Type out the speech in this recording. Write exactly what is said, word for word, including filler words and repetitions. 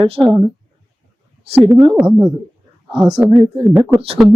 ശേഷമാണ് സിനിമ വന്നത്. ആ സമയത്ത് എന്നെക്കുറിച്ചൊന്നും.